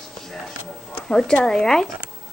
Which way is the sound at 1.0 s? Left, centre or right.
Centre.